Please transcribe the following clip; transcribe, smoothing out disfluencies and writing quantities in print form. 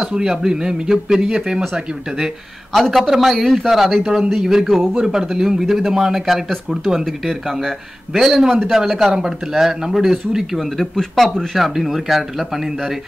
சூர்யா அப்படின்னு மிகப்பெரிய ஃபேமஸ் ஆக்கி விட்டது. அதுக்கப்புறமா எழில் சார் அதை தொடர்ந்து இவருக்கு ஒவ்வொரு படத்துலையும் விதவிதமான கேரக்டர்ஸ் கொடுத்து வந்துகிட்டே இருக்காங்க. வேலன் வந்துட்டா வெள்ளக்காரன் படத்துல நம்மளுடைய சூரிக்கு வந்துட்டு புஷ்பா புருஷன் அப்படின்னு ஒரு கேரக்டர்ல பண்ணியிருந்தாரு.